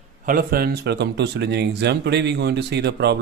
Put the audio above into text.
Hello friends, welcome to Civil Engineering Exam. Today we are going to see the problem.